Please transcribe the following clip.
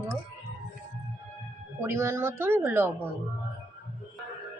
পরিমাণ মতন লবণ।